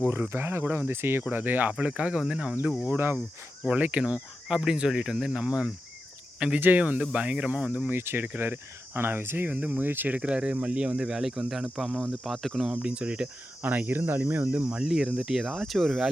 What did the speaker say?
ஒரு வேலை கூட வந்து செய்யக்கூடாது, அவளுக்காக வந்து நான் வந்து ஓடா உழைக்கணும் அப்படின்னு சொல்லிட்டு வந்து நம்ம விஜயும் வந்து பயங்கரமாக வந்து முயற்சி எடுக்கிறாரு. ஆனால் விஜய் வந்து முயற்சி எடுக்கிறாரு மல்லியை வந்து வேலைக்கு வந்து அனுப்பாமல் வந்து பார்த்துக்கணும் அப்படின்னு சொல்லிட்டு. ஆனால் இருந்தாலுமே வந்து மல்லி இருந்துட்டு ஏதாச்சும் ஒரு வேலை.